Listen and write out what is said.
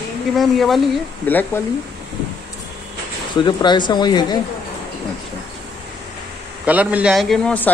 Ma'am ये वाली है, ब्लैक वाली है, तो जो प्राइस है वही है क्या? अच्छा, कलर मिल जाएंगे इनमें और।